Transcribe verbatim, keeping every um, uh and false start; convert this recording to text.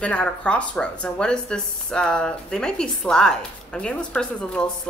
Been at a crossroads. And what is this? Uh, they might be sly. I'm getting this person's a little sly.